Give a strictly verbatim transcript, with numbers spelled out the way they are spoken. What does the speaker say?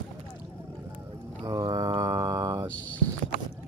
Mga.